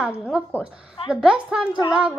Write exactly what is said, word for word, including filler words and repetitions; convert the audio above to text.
Lagging, of course. The best time to lag.